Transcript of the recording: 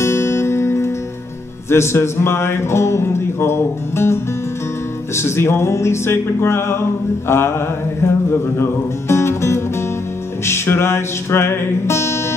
This is my only home. This is the only sacred ground I have ever known. And should I stray,